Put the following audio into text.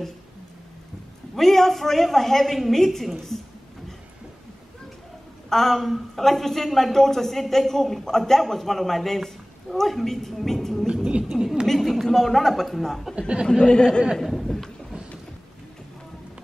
We are forever having meetings. Like you said, my daughter said, they call me, oh, that was one of my names. Oh, meeting, meeting, meeting, meeting tomorrow, nana but now.